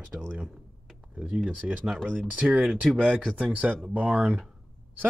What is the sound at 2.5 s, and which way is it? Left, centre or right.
Speech, centre.